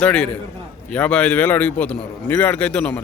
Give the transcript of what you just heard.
అడిగిరే? 55,000 అడిగిపోతున్నారు. నువ్వే అడిగైతున్నావు మరి?